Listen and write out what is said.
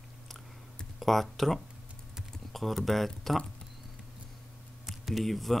4 Corbetta live.